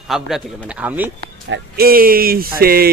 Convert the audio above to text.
হাবড়া থেকে, মানে আমি আর এই সেই।